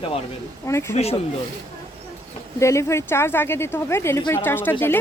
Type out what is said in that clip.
পারবেন। অনেক খুবই সুন্দর। ডেলিভারি চার্জ আগে দিতে হবে, ডেলিভারি চার্জটা দিলে।